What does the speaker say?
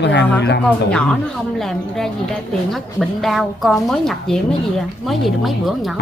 Giờ cái con nhỏ nó không làm ra gì ra tiền hết, bệnh đau, con mới nhập viện mới gì à, mới gì được mấy bữa nhỏ.